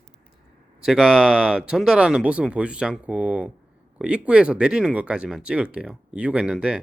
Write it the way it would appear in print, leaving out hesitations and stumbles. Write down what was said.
제가 전달하는 모습은 보여주지 않고 그 입구에서 내리는 것까지만 찍을게요. 이유가 있는데.